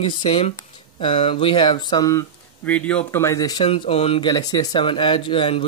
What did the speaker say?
Is same. We have some video optimizations on Galaxy S7 Edge, and we